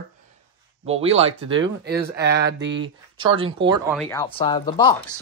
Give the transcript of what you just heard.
What we like to do is add the charging port on the outside of the box.